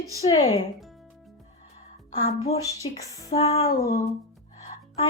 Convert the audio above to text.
Чи? А борщик сало, а.